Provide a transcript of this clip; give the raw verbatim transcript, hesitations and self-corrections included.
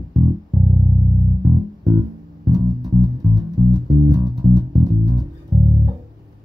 (no speech)